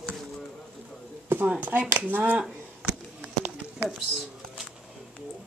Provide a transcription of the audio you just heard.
Right, open that. Oops.